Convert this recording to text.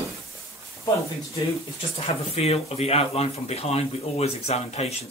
Final thing to do is just to have a feel of the outline from behind. We always examine patients.